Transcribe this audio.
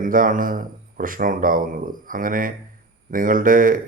എന്താണ് പ്രശ്നമുണ്ടാവുന്നത്? അങ്ങനെ നിങ്ങളുടെ.